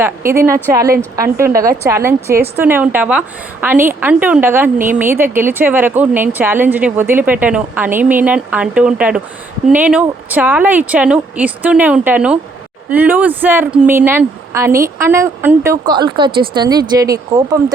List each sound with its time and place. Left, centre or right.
0.0 s a woman's voice: centre